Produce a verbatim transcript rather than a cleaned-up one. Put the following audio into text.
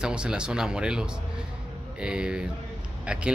Estamos en la zona Morelos. Eh, aquí en